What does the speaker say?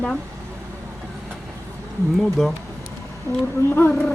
Да? Ну да. Ура.